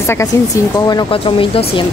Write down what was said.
Está casi en 5, bueno, 4200.